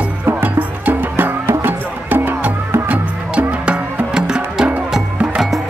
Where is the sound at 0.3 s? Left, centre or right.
Right.